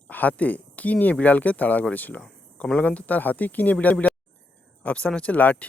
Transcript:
হাতে কি নিয়ে বিড়ালকে তাড়া করেছিল? কমলাকান্ত তার হাতে কি নিয়ে বিড়াল? অপশান হচ্ছে লাঠি।